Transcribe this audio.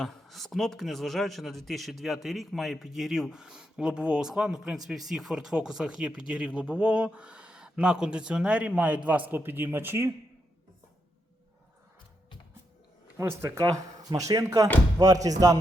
З кнопки, незважаючи на 2009 рік, має підігрів лобового скла. Ну, в принципі, в всіх Ford Focus є підігрів лобового. На кондиціонері має два склопідіймачі. Ось така машинка. Вартість даної